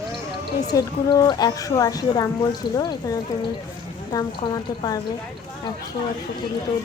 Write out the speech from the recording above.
এই সেটগুলো 180 দাম বলছিল, এখানে তুমি দাম কমাতে পারবে, 100 120তেও।